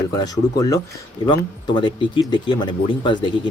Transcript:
করা শুরু করলো এবং তোমাদের টিকিট দেখিয়ে, মানে বোর্ডিং পাস দেখিয়ে।